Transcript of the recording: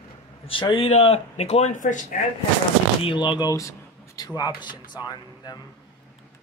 I'll show you the Nickelodeon Fish and Panda Ltd logos with two options on them.